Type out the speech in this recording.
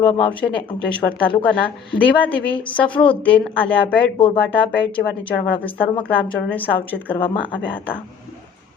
આવશે અને અંકલેશ્વર તાલુકાના દીવાદેવી, સફરુદ્દીન, આલિયા બેટ, બોરભાઠા બેટ જેવા નીચાણવાળા વિસ્તારોમાં ગ્રામજનોને સાવચેત કરવામાં આવ્યા હતા.